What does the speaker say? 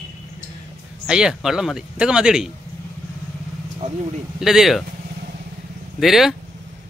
അയ്യോ വെള്ളം മതി, ഇതൊക്കെ മതിയടി. ഇല്ല തീരോ തീരോ.